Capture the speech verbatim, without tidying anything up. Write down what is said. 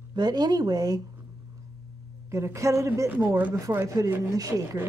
But anyway, I'm gonna cut it a bit more before I put it in the shaker.